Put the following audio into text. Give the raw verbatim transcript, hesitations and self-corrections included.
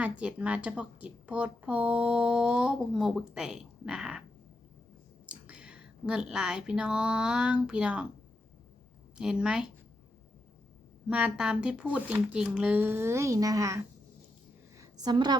เจ็ดมาเฉพาะกิจโพดโพ บุกโมบุกแตงนะคะ เงินหลายพี่น้องพี่น้อง เห็นไหม มาตามที่พูดจริงๆเลยนะคะ สำหรับ